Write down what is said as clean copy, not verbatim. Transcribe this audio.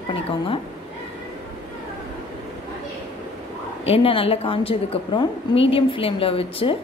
பண்ணிக்கோங்க. எண்ணெய் நல்லா காஞ்சதுக்கப்புறம் மீடியம் ஃப்ளேமில் வச்சு.